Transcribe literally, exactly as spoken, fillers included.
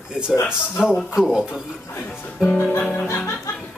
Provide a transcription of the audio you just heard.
It's, uh, so cool.